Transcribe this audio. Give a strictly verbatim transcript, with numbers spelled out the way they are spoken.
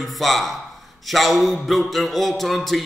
Five. Shaul built an altar unto